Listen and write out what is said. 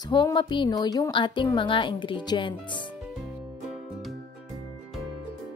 Hong mapino yung ating mga ingredients.